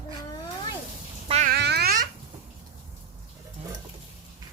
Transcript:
น้อยป๋า